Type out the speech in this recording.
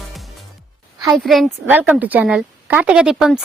Hi friends, welcome to channel. Karthika Deepam.